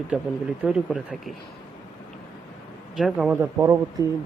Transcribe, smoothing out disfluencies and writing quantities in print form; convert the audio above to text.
বিজ্ঞাপনগুলি তৈরি করে থাকি। যাই হোক, আমাদের পরবর্তী।